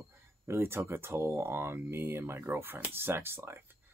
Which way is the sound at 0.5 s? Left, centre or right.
Right.